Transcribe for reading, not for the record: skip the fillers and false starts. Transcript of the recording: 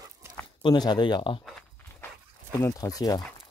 不能啥都要啊，不能淘气啊。